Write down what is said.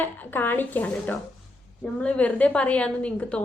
കാണിക്കുകയാണ് കേട്ടോ. നമ്മൾ വെറുതെ പറയാമെന്ന് നിങ്ങൾക്ക്.